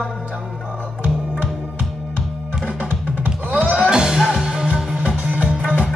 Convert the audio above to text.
장하고.